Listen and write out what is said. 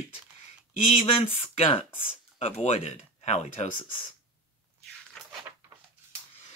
Even skunks avoided halitosis.